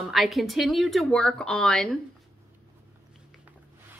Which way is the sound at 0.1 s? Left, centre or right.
Centre.